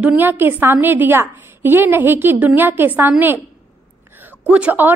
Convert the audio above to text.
दुनिया के सामने दिया, ये नहीं कि दुनिया के सामने कुछ और।